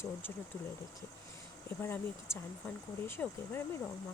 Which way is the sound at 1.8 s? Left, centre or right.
Centre.